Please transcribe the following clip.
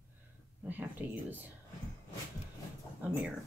I have to use a mirror.